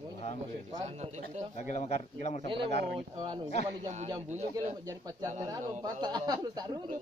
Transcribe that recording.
Alhamdulillah. Lagi lama, lagi lama sampai garring. Anu, cuma di jambu-jambunya kele jari paccarter anu, pata anu, ta'ruju.